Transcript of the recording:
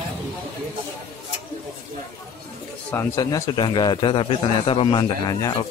Sunsetnya sudah nggak ada, tapi ternyata pemandangannya oke.